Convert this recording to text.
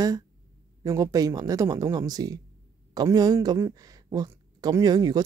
用個鼻聞呢都聞到暗示。咁樣咁，哇！咁樣如果。